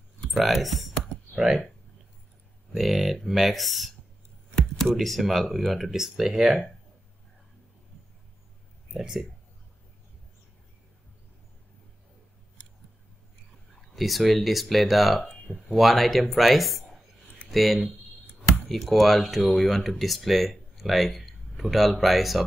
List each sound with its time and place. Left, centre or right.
0.3 s speech: centre
1.3 s speech: centre
2.7 s speech: centre
8.9 s speech: centre
13.7 s speech: centre